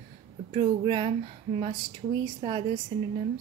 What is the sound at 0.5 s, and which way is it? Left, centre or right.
Speech, centre.